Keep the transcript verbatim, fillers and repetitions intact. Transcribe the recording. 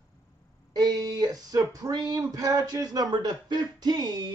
A Supreme patches number to fifteen.